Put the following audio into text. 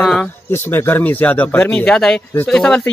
इसमें गर्मी ज्यादा पड़ती है। गर्मी ज्यादा है। तो इस हवाले से।